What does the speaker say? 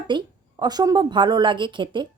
অসম্ভব ভালো লাগে খেতে।